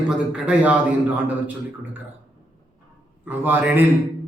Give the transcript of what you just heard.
கிடையாது என்று ஆண்டவர் சொல்லிக் கொடுக்கிறார். அவ்வாறெனில்